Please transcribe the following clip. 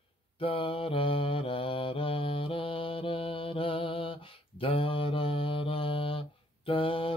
Da da da da da da da da da da da.